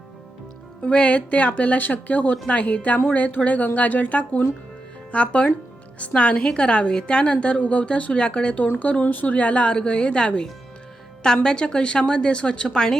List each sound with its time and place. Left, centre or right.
0.8 s a woman's voice: left
8.6 s speech: left
9.2 s a woman's voice: left
11.4 s a woman's voice: left